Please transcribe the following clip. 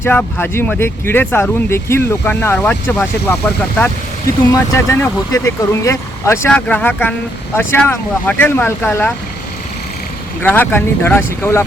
भाजीमध्ये किडे चारून देखील लोकांना अर्वाच्य भाषेत वापर करतात की तुमच्याच्याने होते ते करून घे. अशा हॉटेल मालकाला ग्राहकांनी धडा शिकवला.